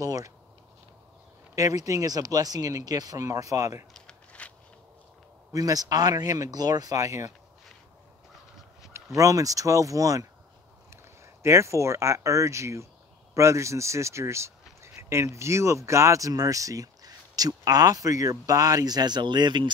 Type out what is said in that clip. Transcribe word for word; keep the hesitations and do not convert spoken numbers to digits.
Lord. Everything is a blessing and a gift from our Father. We must honor him and glorify him. Romans twelve one. Therefore, I urge you, brothers and sisters, in view of God's mercy, to offer your bodies as a living